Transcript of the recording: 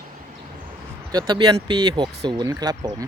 จดทะเบียนปี 60 ครับผม